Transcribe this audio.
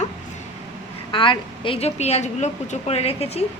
আর এই যে পেঁয়াজগুলো কুচো করে রেখেছি।